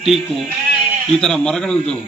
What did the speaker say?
Teak ಈ ಥರ ಮರಗಳದ್ದು.